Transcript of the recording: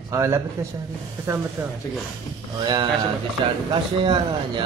Ah, lapit ka, Shari. Kasama to. Sige. Oh, yan. Si Shari. Kasya yan.